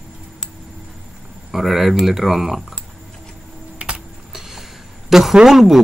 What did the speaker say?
Alright, I will later on mark. The whole book.